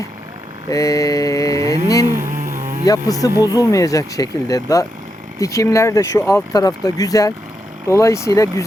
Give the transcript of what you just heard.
Yapısı bozulmayacak şekilde da dikimler de şu alt tarafta güzel. Dolayısıyla güzel.